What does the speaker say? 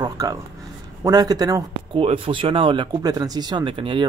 Roscado. Una vez que tenemos fusionado la cupla de transición de cañería.